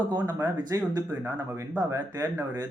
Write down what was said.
பக்கம் நம்ம விஜய் வந்து பார்த்தீங்கன்னா நம்ம வெண்பாவை தேடினவர்.